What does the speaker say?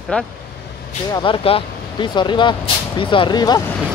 Que abarca piso arriba, piso arriba.